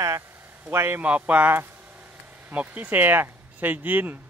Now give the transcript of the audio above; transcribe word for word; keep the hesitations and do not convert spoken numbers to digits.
Quay một một chiếc xe xe zin.